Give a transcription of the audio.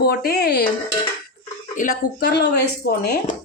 బోటి ఇలా కుక్కర్లో వేసుకొని.